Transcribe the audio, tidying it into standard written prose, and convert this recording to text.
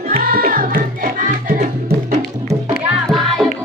Vande Mataram.